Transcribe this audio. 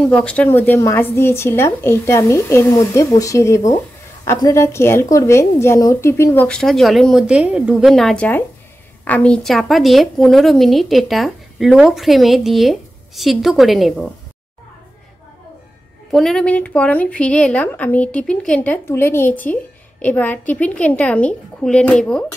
বক্সটার মধ্যে মাছ দিয়েছিলাম, এইটা আমি এর মধ্যে বসিয়ে দেব। আপনারা খেয়াল করবেন যেন টিফিন বক্সটা জলের মধ্যে ডুবে না যায়। আমি চাপা দিয়ে 15 মিনিট এটা লো ফ্লেমে দিয়ে সিদ্ধ করে নেব। 15 মিনিট পর আমি ফিরে এলাম। আমি টিফিন ক্যানটা তুলে নিয়েছি। এবার টিফিন ক্যানটা আমি খুলে নেব।